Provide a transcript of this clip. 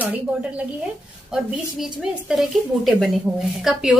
चौड़ी बॉर्डर लगी है और बीच बीच में इस तरह के बूटे बने हुए हैं। का प्योर।